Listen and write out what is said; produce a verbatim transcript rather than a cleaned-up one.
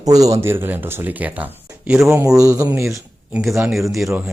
எப்பொழுது வந்தீர்கள் என்று சொல்லி கேட்டான். இரவு முழுவதும் நீர் இங்குதான் இருந்தீரோ?